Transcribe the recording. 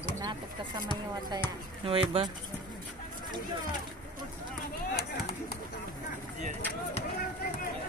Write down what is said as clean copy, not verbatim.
Binatok ka sa mayo ataya. Uway ba?